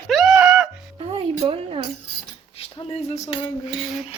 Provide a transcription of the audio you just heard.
Ай, больно. Штаны за 40 гривень.